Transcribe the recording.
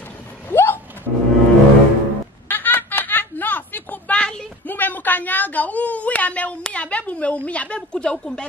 Woo! Ah, ah, ah, ah, no, sikubali. Mumemkanyaga. Huyu ameumia. Bebu umeumia. Bebu kuja huku mbele.